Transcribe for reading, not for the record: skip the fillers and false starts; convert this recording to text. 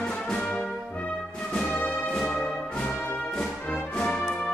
(no speech)